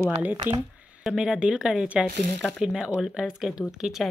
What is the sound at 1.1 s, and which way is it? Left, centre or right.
Speech, centre.